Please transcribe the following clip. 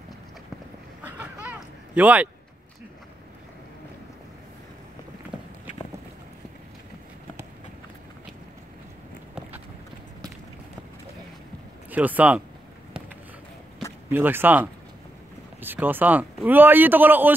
弱い。広瀬さん、宮崎さん、石川さん、うわ、いいところ、惜